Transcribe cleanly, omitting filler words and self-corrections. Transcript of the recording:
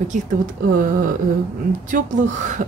Каких-то вот теплых.